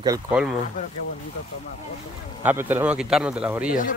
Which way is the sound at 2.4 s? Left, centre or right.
Centre.